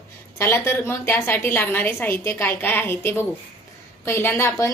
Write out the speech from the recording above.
चला तर मग त्यासाठी लागणारे साहित्य काय काय आहे ते बघू. पहिल्यांदा आपण